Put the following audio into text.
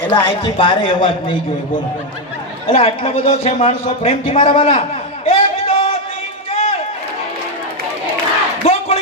એટલે અહીંથી બારે અવાજ નહીં ગયો, બોલો. એટલે આટલો બધો છે માણસો, પ્રેમથી મારા વાલા. 1 2 3 4. ગોકુળ.